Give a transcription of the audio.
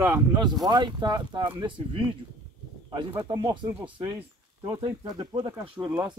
Nós vai tá nesse vídeo, a gente vai estar mostrando vocês. Tem outra entrada depois da cachoeira lá.